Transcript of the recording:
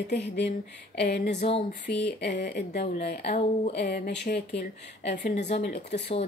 بتهدم نظام في الدولة أو مشاكل في النظام الاقتصادي.